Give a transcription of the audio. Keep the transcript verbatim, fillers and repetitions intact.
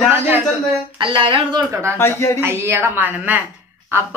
ഞാൻ ജയിച്ചല്ലേ? എല്ലാരും അങ്ങോട്ട് തോൽക്കട്ടെ. അയ്യടി. അയ്യട മനമേ. അപ്പൊ.